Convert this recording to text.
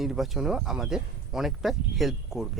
নির্বাচনেও আমাদের অনেকটা হেল্প করবে।